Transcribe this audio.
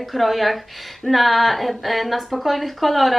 Krojach, na spokojnych kolorach.